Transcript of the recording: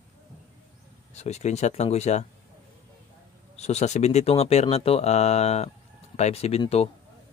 So screenshot lang guys ha. So sa 72 nga pair na to, 572.